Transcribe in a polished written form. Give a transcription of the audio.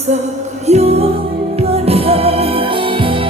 Yollara.